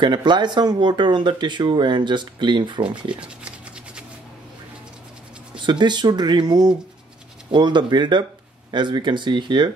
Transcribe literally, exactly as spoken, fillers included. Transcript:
Can apply some water on the tissue and just clean from here. So this should remove all the buildup, as we can see here.